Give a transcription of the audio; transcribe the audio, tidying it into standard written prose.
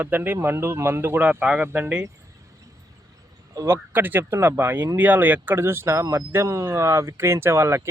వద్దండి, మందు కూడా తాగొద్దండి. ఒక్కటి చెప్తున్నా అబ్బా, ఇండియాలో ఎక్కడ చూసినా మద్యం విక్రయించే వాళ్ళకి.